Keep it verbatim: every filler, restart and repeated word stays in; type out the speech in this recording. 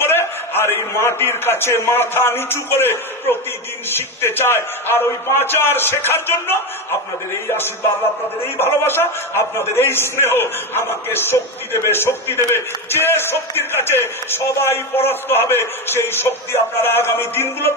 করে আর এই মাটির কাছে মাথা নিচু করে প্রতিদিন শিখতে চায়। আর ওই বাঁচার শেখার জন্য আপনাদের এই আশীর্বাদ, আপনাদের এই ভালোবাসা, আপনাদের এই স্নেহ আমাকে শক্তি দেবে, শক্তি দেবে। যে শক্তির কাছে সবাই পরাস্ত হবে, সেই শক্তি আপনারা আগামী দিনগুলো।